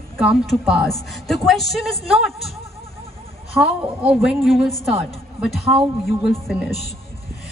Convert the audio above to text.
Come to pass. The question is not how or when you will start, but how you will finish.